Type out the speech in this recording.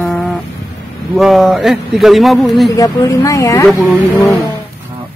35 Bu ini. 35 ya. 35.